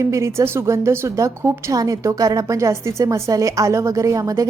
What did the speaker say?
कोथिंबिरीचा सुगंध सुद्धा खूप छान येतो, कारण आपण जास्तीचे मसाले, आलं वगैरे यामध्ये.